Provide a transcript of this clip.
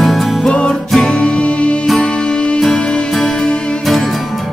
Por ti.